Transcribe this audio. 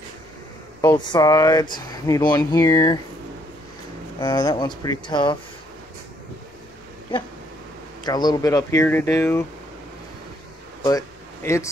Both sides. Need one here. That one's pretty tough. Yeah. Got a little bit up here to do. But it's